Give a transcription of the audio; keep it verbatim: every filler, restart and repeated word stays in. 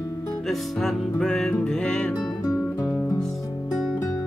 The sunburned hands.